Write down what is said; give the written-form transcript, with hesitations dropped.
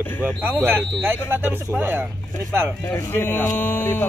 Kamu nggak ikut latihan Persebaya? Rival.